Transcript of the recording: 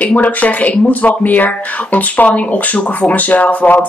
Ik moet ook zeggen, ik moet wat meer ontspanning opzoeken voor mezelf. Want